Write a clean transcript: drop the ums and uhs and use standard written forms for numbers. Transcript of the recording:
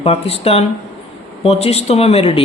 Pakistan 25তম।